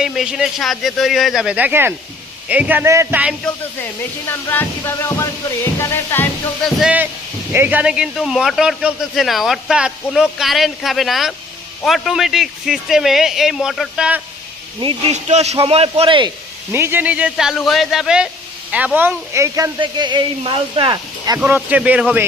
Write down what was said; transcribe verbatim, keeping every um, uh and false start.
এই মেশিনের সাহায্যে তৈরি হয়ে যাবে। দেখেন, এইখানে টাইম চলতেছে। মেশিন আমরা কিভাবে অপারেট করি, এখানে টাইম চলতেছে, এইখানে কিন্তু মোটর চলতেছে না, অর্থাৎ কোনো কারেন্ট খাবে না। অটোমেটিক সিস্টেমে এই মোটরটা নির্দিষ্ট সময় পরে নিজে নিজে চালু হয়ে যাবে এবং এইখান থেকে এই মালটা এখন হচ্ছে বের হবে।